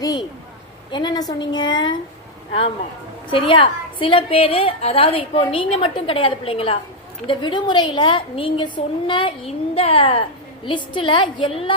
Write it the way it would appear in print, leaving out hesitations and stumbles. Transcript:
என்னென்ன சொன்னீங்க? ஆமா, சரியா? சில பேரு, அதாவது இப்போ நீங்க மட்டும் கிடையாது பிள்ளைங்களா, இந்த விடுமுறையில நீங்க சொன்ன இந்த லிஸ்ட்ல எல்லா